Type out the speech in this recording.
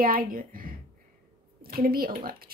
Yeah, I knew it. It's gonna be Electro.